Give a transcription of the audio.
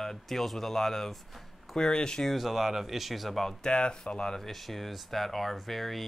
Deals with a lot of queer issues, a lot of issues about death, a lot of issues that are very